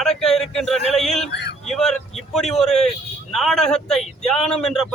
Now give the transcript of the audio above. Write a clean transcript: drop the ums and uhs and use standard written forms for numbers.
நடக்க இருக்கின்ற நிலையில் இவர் இப்படி ஒரு நாடகத்தை தியானம் என்ற